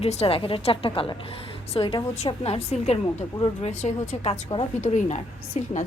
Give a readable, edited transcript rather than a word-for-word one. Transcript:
ড্রেসটা দেখেন, এটার চারটা কালার। সো এটা হচ্ছে আপনার সিল্কের মধ্যে, পুরো ড্রেসটাই হচ্ছে কাজ করা, ভিতরে ইনার সিল্ক না।